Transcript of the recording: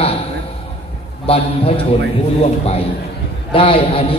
บรรพชนผู้ล่วงไป ได้อานิ